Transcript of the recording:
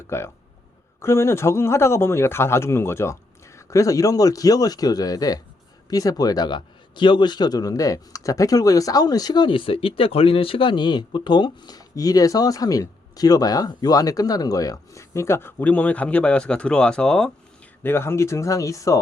될까요? 그러면은 적응하다가 보면 얘가 다 죽는 거죠. 그래서 이런 걸 기억을 시켜줘야 돼. B세포에다가 기억을 시켜주는데, 자, 백혈구가 이거 싸우는 시간이 있어요. 이때 걸리는 시간이 보통 2일에서 3일, 길어봐야 요 안에 끝나는 거예요. 그러니까 우리 몸에 감기 바이러스가 들어와서 내가 감기 증상이 있어.